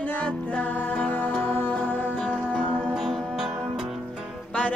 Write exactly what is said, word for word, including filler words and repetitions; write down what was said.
Nata.